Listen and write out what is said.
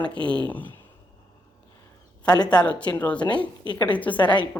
మనకి ఫలితాలు వచ్చిన రోజునే ఇక్కడికి చూసారా ఇప్పుడు.